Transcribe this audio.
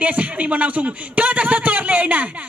देश हामी बनाउँछौँ, त्यो जस्तो चोरले होइन।